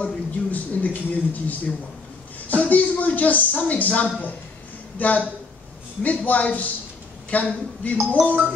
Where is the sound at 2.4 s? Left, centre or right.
Left.